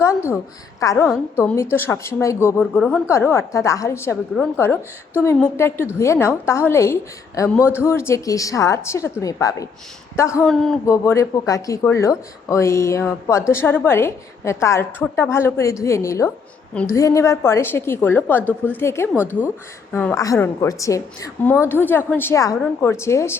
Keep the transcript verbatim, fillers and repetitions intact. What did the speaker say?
গন্ধ, কারণ তুমি তো সবসময় গোবর গ্রহণ করো, অর্থাৎ আহার হিসাবে গ্রহণ করো, তুমি মুখটা একটু ধুয়ে নাও, তাহলেই মধুর যে কী স্বাদ সেটা তুমি পাবে। তখন গোবরে পোকা কী করলো, ওই পদ্ম সরোবরে তার ঠোঁটটা ভালো করে ধুয়ে নিল। ধুয়ে নেবার পরে সে কী করলো, পদ্মফুল থেকে মধু আহরণ করছে। মধু যখন সে আহরণ করছে।